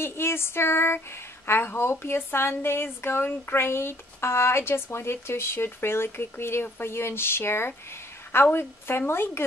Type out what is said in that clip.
Easter. I hope your Sunday is going great. I just wanted to shoot really quick video for you and share our family.